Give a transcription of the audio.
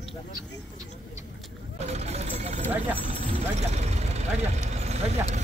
बैठ जा, बैठ जा, बैठ जा, बैठ जा।